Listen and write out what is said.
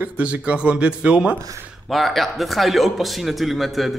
Dus ik kan gewoon dit filmen. Maar ja, dat gaan jullie ook pas zien natuurlijk met de